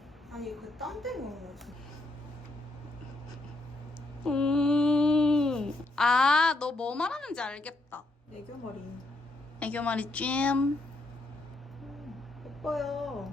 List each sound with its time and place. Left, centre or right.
0.3 s a woman's voice: centre
4.3 s a sound: centre
9.6 s a woman's voice: centre
12.6 s a woman's voice: centre